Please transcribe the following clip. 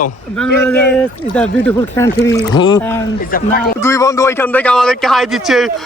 Bangladesh is a beautiful country and now দুই বন্ধু ওইখান থেকে আমাদেরকে হাই দিচ্ছে।